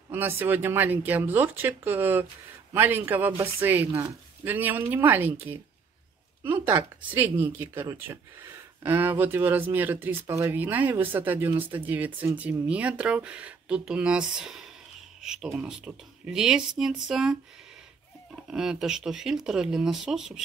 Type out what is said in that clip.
У нас сегодня маленький обзорчик маленького бассейна. Вернее, он не маленький. Ну так, средненький, короче. Вот его размеры 3,5, высота 99 сантиметров. Тут у нас, что у нас тут? Лестница. Это что, фильтр или насос?